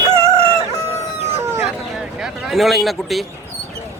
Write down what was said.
என்ன விலைங்கண்ணா குட்டி?